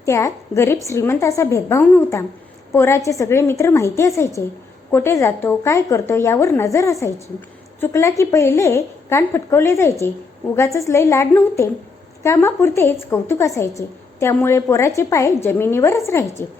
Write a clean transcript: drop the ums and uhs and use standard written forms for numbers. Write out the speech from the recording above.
त्यात गरीब श्रीमंत असा भेदभाव नव्हता. पोराचे सगळे मित्र माहिती असायचे. कोठे जातो, काय करतो यावर नजर असायची. चुकला की पहिले कान फटकवले जायचे. उगाचच लय लाड नव्हते. कामापुरतेच कौतुक असायचे. त्यामुळे पोराचे पाय जमिनीवरच राहायचे.